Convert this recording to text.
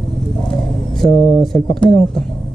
So, salpak nyo lang to.